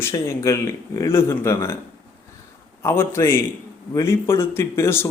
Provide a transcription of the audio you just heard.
விஷயங்கள் எழுகின்றன. அவற்றை வெளிப்படுத்தி பேசுவ.